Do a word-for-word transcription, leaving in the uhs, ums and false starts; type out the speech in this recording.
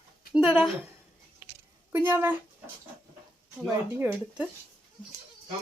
എന്താടാ കുഞ്ഞാവേ? വടിയെടുത്ത്.